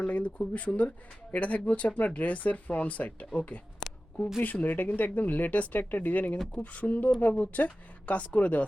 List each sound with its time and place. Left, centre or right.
0.0 s speech: left
4.6 s speech: left